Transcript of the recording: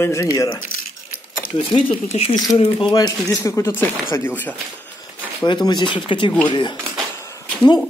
Инженера. То есть, видите, тут еще история выплывает, что здесь какой-то цех находился. Поэтому здесь вот категории. Ну,